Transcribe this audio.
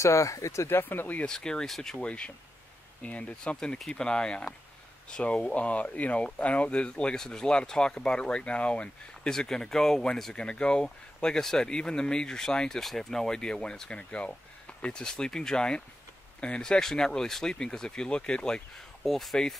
It's definitely a scary situation, and it's something to keep an eye on. So, you know, I know, there's, like I said, there's a lot of talk about it right now, and is it going to go? When is it going to go? Like I said, even the major scientists have no idea when it's going to go. It's a sleeping giant, and it's actually not really sleeping, because if you look at like Old Faithful,